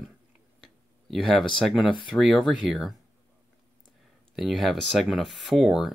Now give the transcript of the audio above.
You have a segment of 3 over here. Then you have a segment of 4.